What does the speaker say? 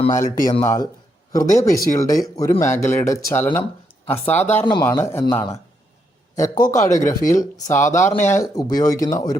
Abnormality എന്നാൽ ഹൃദയപേശികളുടെ ഒരു മേഖലയുടെ ചലനം അസാധാരണമാണ് എന്നാണ്. എക്കോകാർഡിയോഗ്രഫിയിൽ സാധാരണയായി ഉപയോഗിക്കുന്ന ഒരു